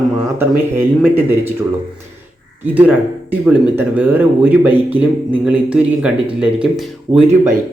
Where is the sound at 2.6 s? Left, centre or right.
Centre.